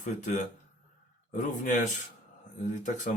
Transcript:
Uchwyty również, tak samo.